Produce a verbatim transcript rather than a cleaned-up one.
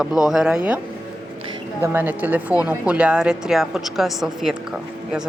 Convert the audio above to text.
Блогера є. Для мене телефон, окуляри, тряпочка, салфетка. Я.